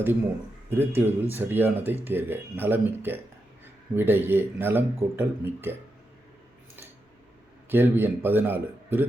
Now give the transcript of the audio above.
13. பிரித்தெழுதுவதில் சரியானதை தேர்க. நலமிக்க. விடை ஏ நலம் கூட்டல் மிக்க. கேள்வி எண் 14.